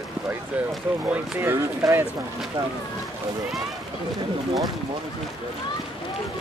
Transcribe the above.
Weiter. Achso, morgen 23. Also morgen ist es.